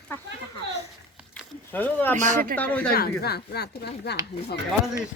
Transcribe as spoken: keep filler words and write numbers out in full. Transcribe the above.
যা যা তোরা যা।